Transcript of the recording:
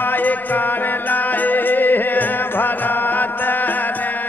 कर लाए हैं भरत।